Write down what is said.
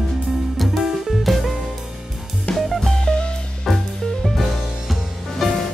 (no speech)